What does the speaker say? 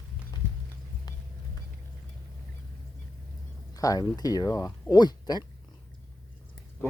ขายมันถี่แล้วเหรออุ้ยแจ็ค